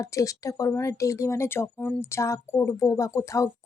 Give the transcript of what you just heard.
চেষ্টা করবো, মানে ডেইলি, মানে যখন যা করবো বা কোথাও।